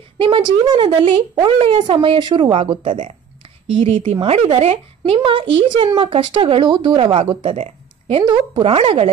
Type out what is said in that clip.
ನಿಮ್ಮ ಜೀವನದಲ್ಲಿ ಒಳ್ಳೆಯ ಸಮಯ ಶುರುವಾಗುತ್ತದೆ. ಈ ರೀತಿ ಮಾಡಿದರೆ ನಿಮ್ಮ ಈ ಜನ್ಮ ಕಷ್ಟಗಳು ದೂರವಾಗುತ್ತದೆ ಎಂದು ಪುರಾಣಗಳಲ್ಲಿ.